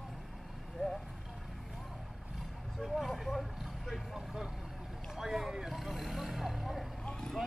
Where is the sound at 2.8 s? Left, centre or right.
Centre.